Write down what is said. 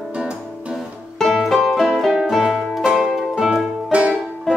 (no speech)